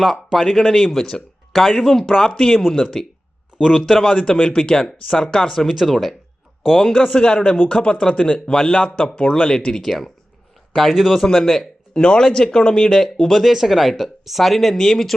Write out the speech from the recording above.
പരിഗണനയും വെച്ച് കഴിവും പ്രാപ്തിയെയും മുൻനിർത്തി ഒരു ഉത്തരവാദിത്തം ഏൽപ്പിക്കാൻ സർക്കാർ ശ്രമിച്ചതോടെ കോൺഗ്രസ്സുകാരുടെ മുഖപത്രത്തിന് വല്ലാത്ത പൊള്ളലേറ്റിരിക്കുകയാണ്. കഴിഞ്ഞ ദിവസം തന്നെ നോളജ് എക്കോണമിയുടെ ഉപദേശകനായിട്ട് സരിനെ നിയമിച്ചു.